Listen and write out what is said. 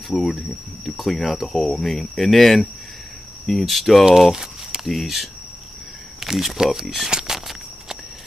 Fluid to clean out the hole. I mean, and then you install these puppies.